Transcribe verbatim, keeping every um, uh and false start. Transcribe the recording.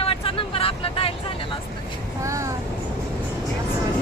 शेवटचा नंबर आपला डायल झालेला असतो. हा.